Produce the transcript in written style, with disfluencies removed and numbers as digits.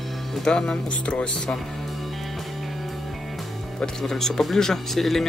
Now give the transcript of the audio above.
данным устройством. Давайте посмотрим все поближе, все элементы.